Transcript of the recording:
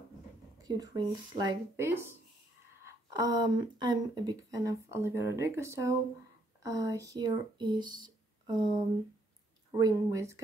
Cute rings like this. I'm a big fan of Olivia Rodrigo, so here is ring with.